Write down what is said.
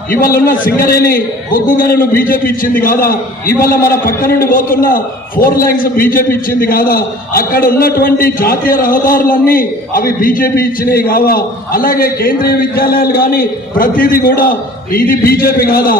ఇవాళ ఉన్న సింగరేణి బొగ్గు గనులు బీజేపీ ఇచ్చింది కాదా? ఇవాళ మన పక్క నుండి పోతున్న 4 లైన్స్ బీజేపీ ఇచ్చింది కాదా? అక్కడ ఉన్నటువంటి జాతీయ రహదారులన్నీ అవి బీజేపీ ఇచ్చినవి కావా? అలాగే కేంద్రీయ విద్యాలయాలు కానీ ప్రతిదీ కూడా ఇది బీజేపీ కాదా?